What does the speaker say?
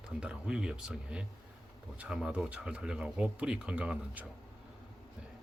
단단한 후육의 엽성에 또 자마도 잘 달려가고 뿌리 건강한 난초. 네.